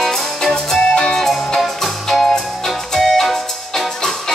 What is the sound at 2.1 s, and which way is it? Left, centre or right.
Music, left.